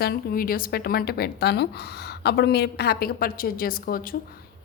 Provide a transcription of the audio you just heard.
Videos పెట్టమంటే పెడతాను, అప్పుడు మీరు హ్యాపీగా పర్చేజ్ చేసుకోవచ్చు.